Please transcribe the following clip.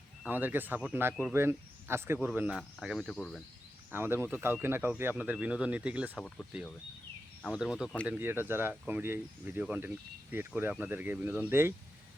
আমাদেরকে সাপোর্ট না করবেন, আজকে করবেন না, আগামীতে করবেন। আমাদের মতো কাউকে না কাউকে আপনাদের বিনোদন নিতে গেলে সাপোর্ট করতেই হবে। আমাদের মতো কন্টেন্ট ক্রিয়েটার যারা comedy video content create করে আপনাদেরকে বিনোদন দেয়।